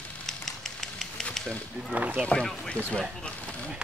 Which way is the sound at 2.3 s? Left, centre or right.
Centre.